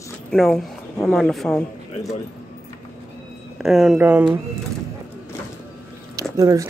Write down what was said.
No, I'm on the phone. Anybody? And then there's